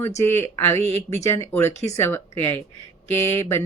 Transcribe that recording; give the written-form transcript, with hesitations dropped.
જે આવી એકબીજાને ઓળખી શકાય કે બંને.